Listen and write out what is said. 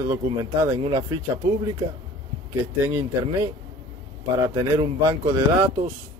Documentada en una ficha pública que esté en internet para tener un banco de datos.